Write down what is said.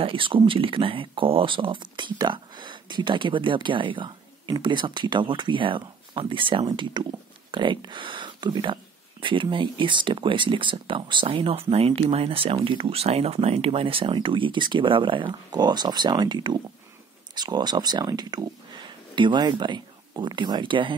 इसको मुझे लिखना है cos of theta. Theta के बदले अब क्या आएगा, in place of theta what we have on the 72, correct. तो बेटा फिर मैं इस स्टेप को ऐसे लिख सकता हूँ, sine of 90 minus 72, sine of 90 minus 72, ये किसके बराबर आया, cos of 72, cos of 72 divide by, और डिवाइड क्या है?